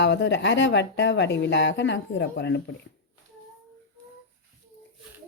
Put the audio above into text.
அதாவது ஒரு அரை வட்ட வடிவிலாக நான் கீற போகிறேன் இப்படி.